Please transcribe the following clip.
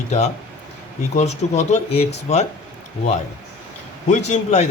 Beta equals to কত? X by Y, which imply.